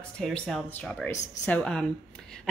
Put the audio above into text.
Tater salad and strawberries. So I